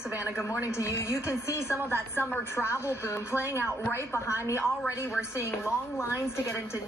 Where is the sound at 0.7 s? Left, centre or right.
Left.